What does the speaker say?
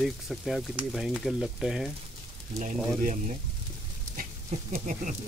देख सकते हैं आप कितनी भयंकर लपटें हैं। लाइन दे दी हमने।